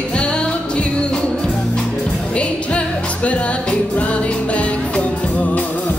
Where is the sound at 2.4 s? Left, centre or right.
Left.